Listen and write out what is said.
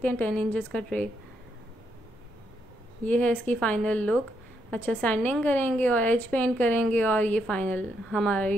हैं 10 इंचेस का ट्रे। ये है इसकी फ़ाइनल लुक। अच्छा, सैंडिंग करेंगे और एज पेंट करेंगे और ये फाइनल हमारी।